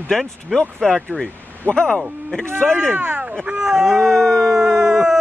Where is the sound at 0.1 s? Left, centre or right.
Centre.